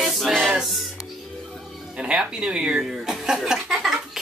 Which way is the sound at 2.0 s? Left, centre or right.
Centre.